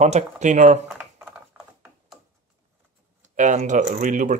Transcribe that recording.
Contact cleaner and re-lubricate.